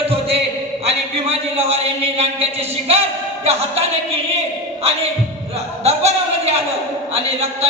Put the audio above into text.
होते आणि भीमाजी लवार यांनी लांडग्याची शिकार त्या हाताने केली आणि दरबारामध्ये आलं आणि रक्ता.